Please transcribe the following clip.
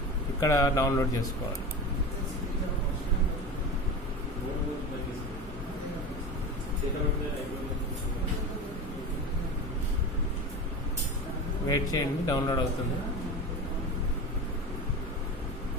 ఇక్కడ డౌన్లోడ్ చేసుకోవాలి. వెయిట్ చేయండి, డౌన్లోడ్ అవుతుంది.